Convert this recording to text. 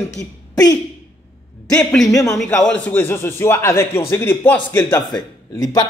Ki pi deplime Manmi Carole sou rezo sosyo a avèk yon seri de pòs ke l t ap fè. Li pa.